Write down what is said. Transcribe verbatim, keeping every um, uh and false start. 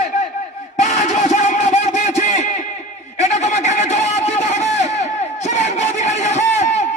পাঁচ বছর আমরা ভোট দিয়েছি, এটা তোমাকে আগে জবাব দিতে হবে। শুভেন্দু অধিকারী যখন।